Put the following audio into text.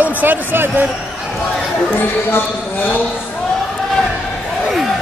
Side to side, David. We're going to give out the medals.